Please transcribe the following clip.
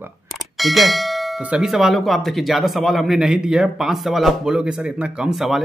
ठीक है, तो सभी सवालों को आप देखिए, ज़्यादा सवाल हमने नहीं दिया है, 5 सवाल। आप बोलोगे सर इतना कम सवाल है।